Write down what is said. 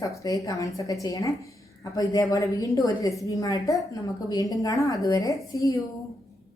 Subscribe, comments ഒക്കെ ചെയ്യണേ. അപ്പോൾ ഇതേപോലെ വീണ്ടും ഒരു റെസിപ്പിയുമായിട്ട് നമുക്ക് വീണ്ടും കാണാം. അതുവരെ സി യു.